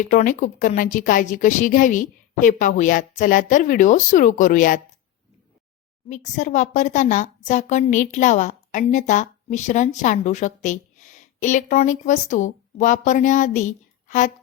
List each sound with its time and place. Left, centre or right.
0.0 s a woman's voice: left
6.1 s a woman's voice: left